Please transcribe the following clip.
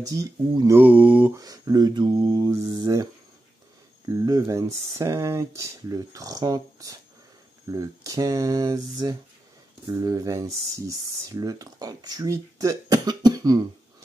Di Uno, le 12, le 25, le 30, le 15, le 26, le 38.